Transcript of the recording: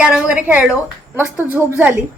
Carrom वगैरे खेळलो, मस्त झोप झाली.